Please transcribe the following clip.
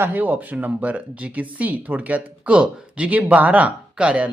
आहे option number जे की सी, थोडक्यात क, जे की 12 कार्यालय.